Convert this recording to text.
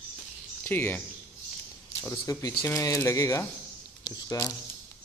ठीक है। और उसके पीछे में ये लगेगा उसका।